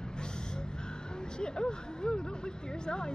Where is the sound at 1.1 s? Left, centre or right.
Left.